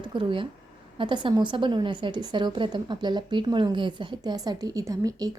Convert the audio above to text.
करूया. आता समोसा बनवण्यासाठी सर्वप्रथम आपल्याला पीठ मळून घ्यायचं आहे. त्यासाठी इथं मी एक